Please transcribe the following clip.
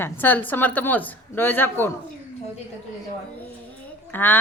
चल समर्थ, मोज, डोळे झाकून. हा.